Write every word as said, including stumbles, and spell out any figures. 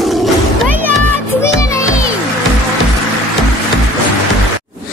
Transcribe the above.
भैया झुकेगा नहीं।